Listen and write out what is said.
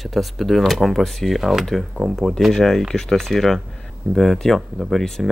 Čia tas Speeduino kompas į Audi kompo dėžę įkištas yra, bet jo, dabar.